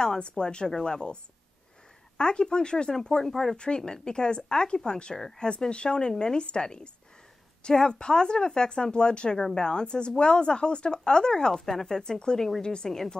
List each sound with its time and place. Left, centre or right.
0.0 s speech: left
2.1 s speech: left
5.1 s speech: centre
5.5 s speech: left
7.9 s speech: centre